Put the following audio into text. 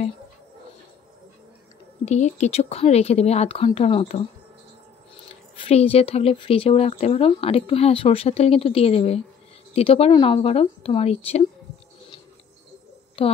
দিয়ে কিছুক্ষণ রেখে দেবে, আধ ঘন্টার মতো। ফ্রিজে থাকলে ফ্রিজেও রাখতে পারো। আর একটু হ্যাঁ সরষের তেল কিন্তু দিয়ে দেবে, দিতে পারো নাও পারো, তোমার ইচ্ছে। তো।